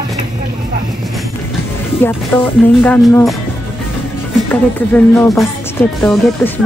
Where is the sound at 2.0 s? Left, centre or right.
Centre.